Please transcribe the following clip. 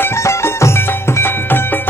(no speech)